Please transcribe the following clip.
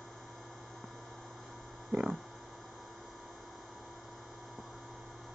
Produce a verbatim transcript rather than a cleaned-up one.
You know.